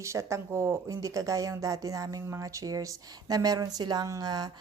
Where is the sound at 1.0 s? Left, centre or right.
Right.